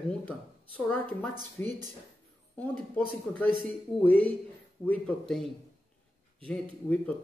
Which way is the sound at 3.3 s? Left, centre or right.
Centre.